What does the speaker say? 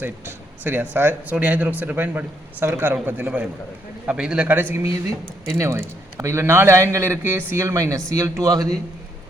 சரியா? Sodium hydroxide பயன்பாடு சவர்க்கார உற்பத்தியில் பயன்பாடு. அப்போ இதில் கடைசிக்கு மீது NaOH. அப்போ இதில் நாலு அயன்கள் இருக்குது. Cl minus Cl2 ஆகுது.